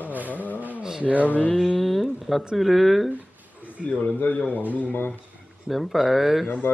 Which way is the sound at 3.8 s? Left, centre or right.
Left.